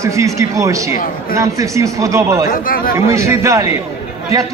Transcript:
Софійській площі. Нам це всім сподобалось. І ми йшли далі.